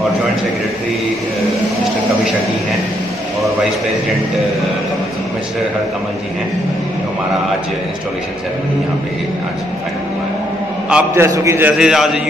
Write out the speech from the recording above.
और joint secretary mister Kavi जी हैं और vice president mister Harkamal जी हैं, जो हमारा आज इंस्टॉलेशन सेरेमनी यहाँ पे आज फाइनल हुआ है। आप जैसे कि जैसे आज।